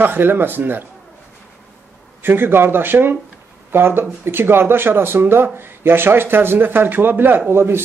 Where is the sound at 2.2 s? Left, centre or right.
Right.